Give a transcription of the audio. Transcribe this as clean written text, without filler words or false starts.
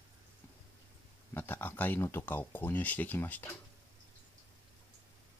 また赤いのとかを購入してきました。